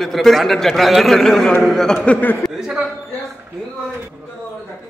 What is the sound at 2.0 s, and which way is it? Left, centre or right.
Speech, left.